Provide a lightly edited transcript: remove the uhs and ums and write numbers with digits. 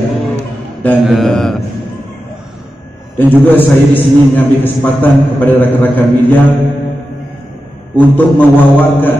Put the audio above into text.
Dan denda. Dan juga saya di sini mengambil kesempatan kepada rakan-rakan media untuk mewar-warkan.